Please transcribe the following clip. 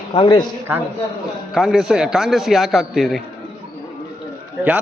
ಕಾಂಗ್ರೆಸ್. ಕಾಂಗ್ರೆಸ್. ಕಾಂಗ್ರೆಸ್ ಯಾಕೆ ಹಾಕ್ತೀರಿ? ಯಾವ?